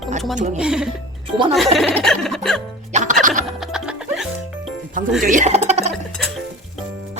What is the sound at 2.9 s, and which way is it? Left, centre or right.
Music, right.